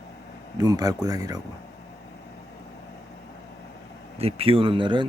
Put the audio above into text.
눈 밟고 다니라고. 근데 비 오는 날은.